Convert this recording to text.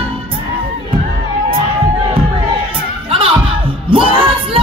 Come on. What's